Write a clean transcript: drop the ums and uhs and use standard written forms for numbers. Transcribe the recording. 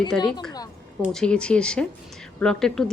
তারিখ পৌঁছে গেছি এসে। ব্লগটা একটু।